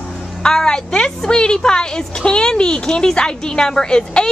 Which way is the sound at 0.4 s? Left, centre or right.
Centre.